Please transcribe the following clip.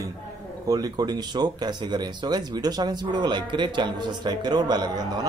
Call recording show कैसे करें। So guys, video start करने से वीडियो को लाइक करें, चैनल को सब्सक्राइब करें और बेल आइकन दबाना।